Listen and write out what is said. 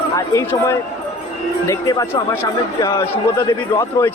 আর এই সময় দেখতে পাচ্ছ আমার সামনে সুভদ্রা দেবীর রথ রয়েছে।